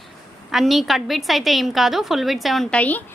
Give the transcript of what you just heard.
అన్నీ cut bits అయితే ఏం కాదు, ఫుల్ బిట్సే ఉంటాయి.